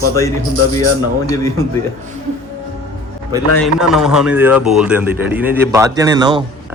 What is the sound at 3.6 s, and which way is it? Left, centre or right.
Speech, centre.